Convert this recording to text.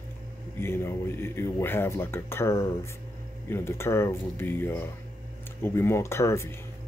You know, it will have like a curve. You know, the curve would be, it will be more curvy.